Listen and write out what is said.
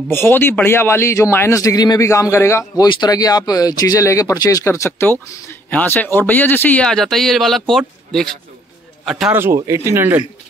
बहुत ही बढ़िया वाली जो माइनस डिग्री में भी काम करेगा, वो इस तरह की आप चीज़ें लेके परचेज कर सकते हो यहाँ से। और भैया जैसे ये आ जाता है ये वाला कोट देख 1800, 1800।